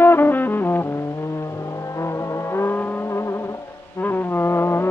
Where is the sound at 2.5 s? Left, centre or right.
Left.